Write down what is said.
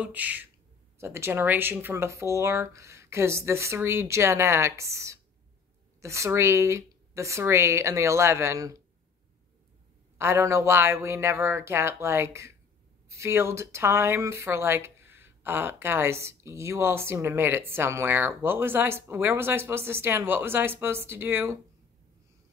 Is that the generation from before? Because the 3 Gen X, the 3, the 3, and the 11. I don't know why we never get, like, field time for, like, guys, you all seem to made it somewhere. Where was I supposed to stand? What was I supposed to do?